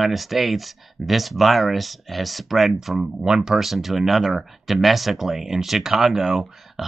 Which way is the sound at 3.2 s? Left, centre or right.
Centre.